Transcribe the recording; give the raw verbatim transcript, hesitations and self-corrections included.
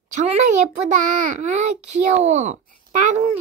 정말 예쁘다. 아, 귀여워. 다른.